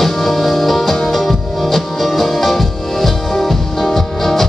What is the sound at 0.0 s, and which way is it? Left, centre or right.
Music, centre.